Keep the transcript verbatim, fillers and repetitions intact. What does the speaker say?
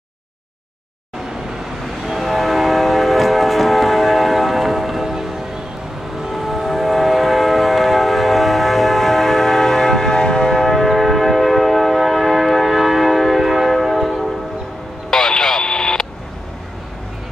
On top.